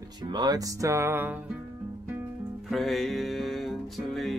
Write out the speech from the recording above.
That you might start praying to leave.